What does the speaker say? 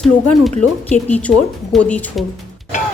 Slogan উঠল, KP চোর গদি ছোড়।